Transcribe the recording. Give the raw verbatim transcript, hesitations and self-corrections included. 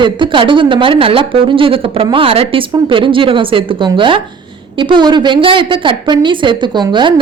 சேர்த்து கடுகு இந்த மாதிரி நல்லா பொரிஞ்சதுக்கு அப்புறமா அரை டீஸ்பூன் பெருஞ்சீரகம் சேர்த்துக்கோங்க. இப்போ ஒரு வெங்காயத்தை கட் பண்ணி சேர்த்துக்கோங்க.